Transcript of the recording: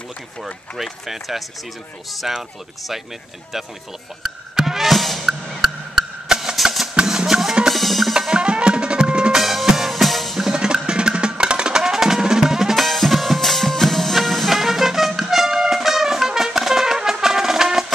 Looking for a great, fantastic season full of sound, full of excitement, and definitely full of fun.